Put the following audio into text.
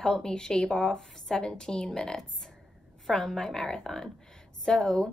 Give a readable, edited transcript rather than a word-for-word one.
Helped me shave off 17 minutes from my marathon. So